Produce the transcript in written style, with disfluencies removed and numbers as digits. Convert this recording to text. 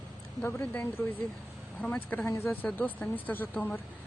Добрий день, друзі. Громадська організація ДОСТА, місто Житомир.